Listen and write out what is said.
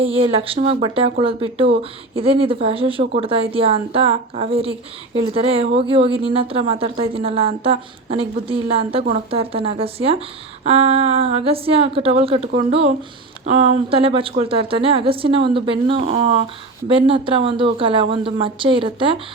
ಏ ಲಕ್ಷಣವಾಗಿ ಬಟ್ಟೆ ಹಾಕೊಳ್ಳೋದು ಬಿಟ್ಟು ಇದೇನಿದು ಫ್ಯಾಷನ್ ಶೋ ಕೊಡ್ತಾ ಇದೆಯಾ ಅಂತ ಕಾವೇರಿ ಹೇಳ್ತಾರೆ. ಹೋಗಿ ಹೋಗಿ ನಿನ್ನ ಹತ್ರ ಮಾತಾಡ್ತಾ ಇದ್ದೀನಲ್ಲ ಅಂತ ನನಗೆ ಬುದ್ಧಿ ಇಲ್ಲ ಅಂತ ಗೊಣಗ್ತಾ ಇರ್ತಾನೆ ಅಗಸ್ತ್ಯ. ಅಗಸ್ತ್ಯ ಟವಲ್ ಕಟ್ಕೊಂಡು ತಲೆ ಬಾಚ್ಕೊಳ್ತಾ ಇರ್ತಾನೆ. ಅಗಸ್ತ್ಯನ ಒಂದು ಬೆನ್ನ ಹತ್ರ ಒಂದು ಮಚ್ಚೆ ಇರುತ್ತೆ.